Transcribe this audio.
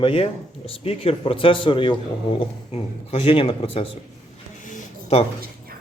Спікер, процесор і, ну, охлаждення на процесор. Так.